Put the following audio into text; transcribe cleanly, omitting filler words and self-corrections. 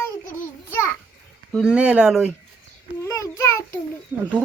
जा. तुला न्यायला आलोय. नाही, जा तुम्ही. आणि तू.